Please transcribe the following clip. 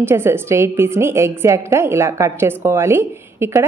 Inches straight పీస్ని ఎగ్జాక్ట్గా ఇలా కట్ చేసుకోవాలి. ఇక్కడ